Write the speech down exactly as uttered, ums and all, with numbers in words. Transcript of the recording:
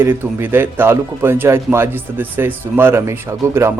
ಕೆರೆ ತುಂಬಿದೆ. ತಾಲೂಕು ಪಂಚಾಯತ್ ಮಾಜಿ ಸದಸ್ಯ ಸುಮಾ ರಮೇಶ್ ಹಾಗೂ ಗ್ರಾಮ.